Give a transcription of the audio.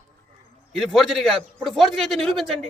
ఇది ఫోర్జరీ కాదు. ఇప్పుడు ఫోర్జరీ అయితే నిరూపించండి.